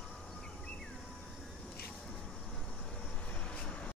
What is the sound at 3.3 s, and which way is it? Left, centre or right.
Vehicle, centre.